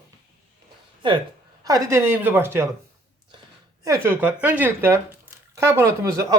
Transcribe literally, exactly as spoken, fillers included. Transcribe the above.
Evet, hadi deneyimize başlayalım. Evet çocuklar, öncelikle karbonatımızı